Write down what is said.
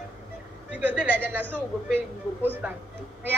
You go dey like that, na so we go pay, we go post am. Oya.